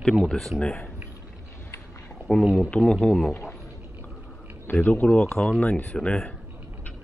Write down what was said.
でもですね、この元の方の出所は変わんないんですよね。